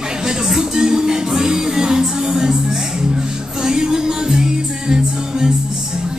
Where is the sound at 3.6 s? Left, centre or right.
Right.